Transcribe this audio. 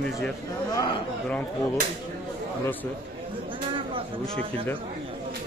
Yer Grand Bolu burası bu şekilde.